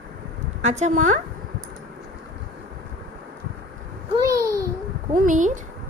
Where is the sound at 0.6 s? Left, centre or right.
Right.